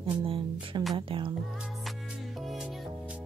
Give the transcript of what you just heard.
And then trim that down.